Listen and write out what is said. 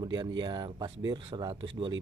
Kemudian yang Pasbir 125.